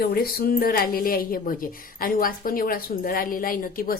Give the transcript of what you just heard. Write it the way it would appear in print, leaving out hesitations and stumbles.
एवढे सुंदर आलेले आहे हे भजे आणि वास पण एवढा सुंदर आलेला आहे ना की बस.